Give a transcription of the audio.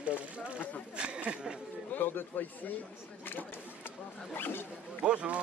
Encore deux, trois ici. Bonjour.